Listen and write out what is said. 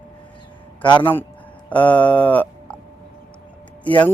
കാരണം.